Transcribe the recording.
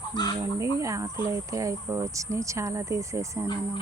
ఇదిగోండి ఆకులు అయితే అయిపోవచ్చినాయి, చాలా తీసేసాను.